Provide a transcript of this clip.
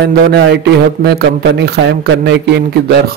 ने IT hub में company कायम करने की इनकी।